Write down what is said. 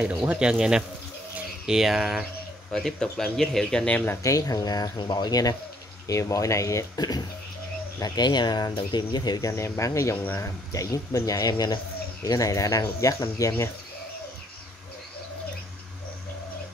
Đầy đủ hết trơn nha anh em. Thì rồi tiếp tục là em giới thiệu cho anh em là cái thằng bội nha anh em. Thì bội này là cái đầu tiên giới thiệu cho anh em bán cái dòng chạy nhất bên nhà em nha anh em. Thì cái này là đang lục giác 5 gem nha.